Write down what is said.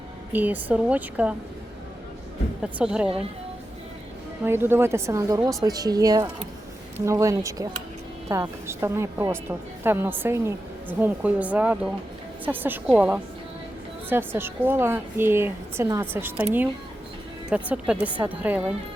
І сорочка 500 гривень. Ну, йду дивитися на дорослий, чи є новиночки. Так, штани просто темно-сині, з гумкою ззаду. Це все школа. Це все школа, і ціна цих штанів 550 гривень.